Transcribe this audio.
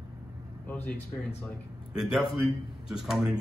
What was the experience like? It definitely just coming in.